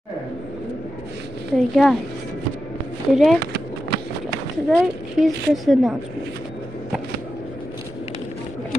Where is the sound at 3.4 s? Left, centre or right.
Right.